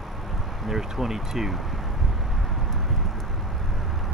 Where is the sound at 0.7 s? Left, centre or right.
Centre.